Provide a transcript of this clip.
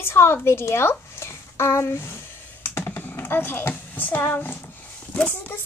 Haul video. Okay, so this is the